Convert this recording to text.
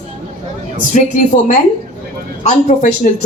Strictly for men, unprofessional.